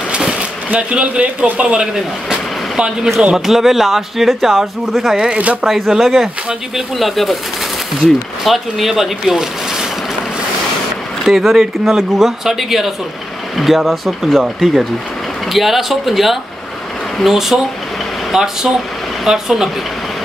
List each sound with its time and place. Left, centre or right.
0.4 s speech: right; by 5.1 s centre
5.1 s speech: centre
11.2 s speech: centre